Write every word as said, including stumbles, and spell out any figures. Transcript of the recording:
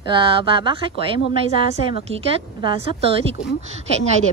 Và, và bác khách của em hôm nay ra xem và ký kết, và sắp tới thì cũng hẹn ngày để.